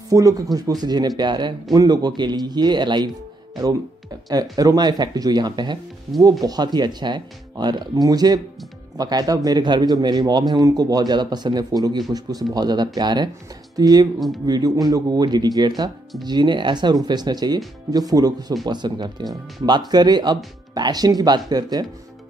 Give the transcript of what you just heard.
फूलों की खुशबू से जिन्हें प्यार है उन लोगों के लिए ये alive aroma effect जो यहाँ पे है वो बहुत ही अच्छा है। और मुझे बाकायदा मेरे घर में जो मेरी मॉम है उनको बहुत ज़्यादा पसंद है, फूलों की खुशबू से बहुत ज़्यादा प्यार है। तो ये वीडियो उन लोगों को डेडिकेट था जिन्हें ऐसा रूम फ्रेशनर चाहिए जो फूलों को पसंद करते हैं। बात करें अब पैशन की बात करते हैं।